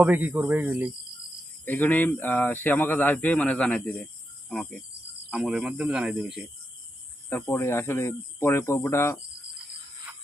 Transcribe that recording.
কবে কি করবে এগুলি? এগুলি সে আমার কাছে আসবে, মানে জানাই দেবে আমাকে, আমলের মাধ্যমে জানাই দেবে সে। তারপরে আসলে পরের পর্বটা।